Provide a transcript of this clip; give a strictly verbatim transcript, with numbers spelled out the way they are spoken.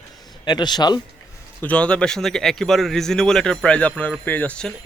একটা শাল। তো জনতা ফ্যাশন থেকে একেবারে রিজনেবল একটা প্রাইস আপনারা পেয়ে যাচ্ছেন।